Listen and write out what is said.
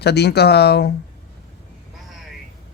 Sa diin ka haw?